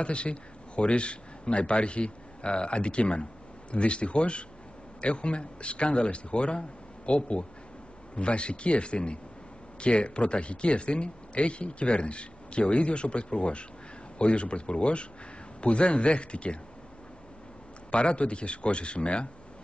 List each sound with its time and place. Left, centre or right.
0.0 s a man's voice: left
17.9 s speech: left